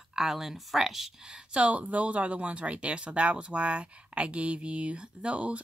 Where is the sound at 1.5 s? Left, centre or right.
Right.